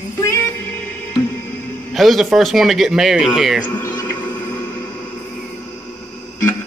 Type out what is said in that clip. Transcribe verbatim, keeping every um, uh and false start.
Who's the first one to get married here?